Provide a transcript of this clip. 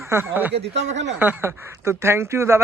নাহলে কে দিতাম এখানে? তো thank you দাদা।